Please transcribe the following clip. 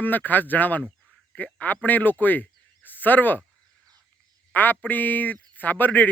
તમને ખાસ જણાવવાનું કે આપણે લોકોએ સર્વ આપણી સાબરડેરી.